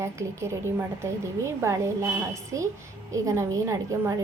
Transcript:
ಹಾಕ್ಲಿಕ್ಕೆ ರೆಡಿ ಮಾಡ್ತಾ ಇದ್ದೀವಿ. ಬಾಳೆ ಎಲ್ಲ ಹಾಸಿ ಈಗ ನಾವೇನು ಅಡುಗೆ ಮಾಡಿ.